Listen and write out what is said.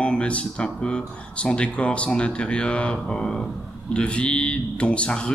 Mais c'est un peu son décor, son intérieur de vie, dont sa rue.